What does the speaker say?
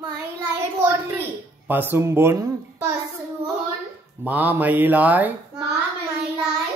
மயிலாய் போற்றி. பசும்பொன் பசும்பொன் மாமயிலாய் மாமயிலாய்.